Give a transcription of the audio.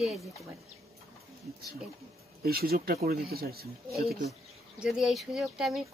যেতে পারি। আচ্ছা, এই সুযোগটা করে দিতে চাইছেন যাতে কেউ যদি এই সুযোগটা আমি।